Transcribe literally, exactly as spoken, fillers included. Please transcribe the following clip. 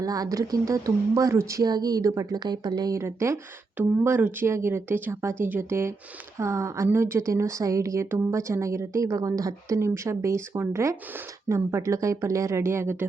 ಅದಕ್ಕಿಂತ ತುಂಬ ರುಚಿಯಾಗಿ ಇದು ಪಟ್ಲಕಾಯಿ ಪಲ್ಯ ಇರುತ್ತೆ. ತುಂಬ ರುಚಿಯಾಗಿರುತ್ತೆ. ಚಪಾತಿ ಜೊತೆ, ಅನ್ನದ ಜೊತೆನೂ ಸೈಡ್ಗೆ ತುಂಬ ಚೆನ್ನಾಗಿರುತ್ತೆ. ಇವಾಗ ಒಂದು ಹತ್ತು ನಿಮಿಷ ಬೇಯಿಸ್ಕೊಂಡ್ರೆ ನಮ್ಮ ಪಟ್ಲಕಾಯಿ ಪಲ್ಯ ರೆಡಿ ಆಗುತ್ತೆ.